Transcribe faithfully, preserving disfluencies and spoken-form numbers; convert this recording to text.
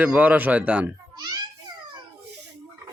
বড় শয়তান।